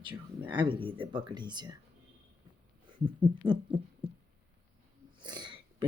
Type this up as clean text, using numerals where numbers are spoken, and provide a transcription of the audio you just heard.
જો, મેં આવી રીતે પકડી છે.